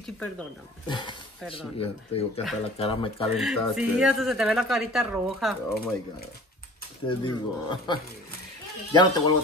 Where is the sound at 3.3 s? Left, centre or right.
Centre.